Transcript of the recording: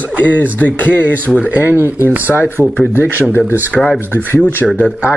Is the case with any insightful prediction that describes the future that